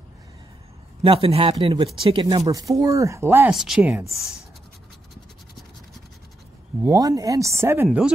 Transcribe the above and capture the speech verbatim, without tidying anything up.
Nothing happening with ticket number four. Last chance. One and seven. Those